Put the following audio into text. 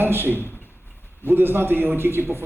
Менший буде знати його тільки по